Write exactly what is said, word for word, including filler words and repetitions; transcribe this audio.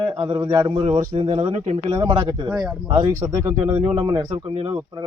ಅಂದ್ರೆ ಒಂದ್ ಎರಡು ಮೂರು ವರ್ಷದಿಂದ ಏನಾದ್ರು ನೀವು ಕೆಮಿಕಲ್ ಏನಾದ್ರು ಮಾಡಾಕತ್ತಿದ್ರಿ. ಹಾ, ಎರಡ್ ಮೂರು. ಆದ್ರೆ ಈಗ ಸದ್ಯಕ್ಕಂತೂ ಏನಾದ್ರು ನೀವು ನಮ್ಮ ನೆಟ್ಸರ್ಫ್ ಕಂಪ್ನಿ ಏನಾದ್ರು ಉತ್ಪನ್ನಗಳು.